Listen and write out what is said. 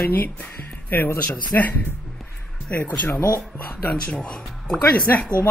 に、私はですね、こちらの団地の5階ですね、